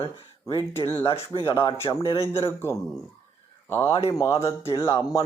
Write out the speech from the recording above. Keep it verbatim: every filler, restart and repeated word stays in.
வீட்டில் லக்ஷ்மி கடாட்சம் நிறைந்திருக்கும். ஆடி மாதத்தில் அம்மன்.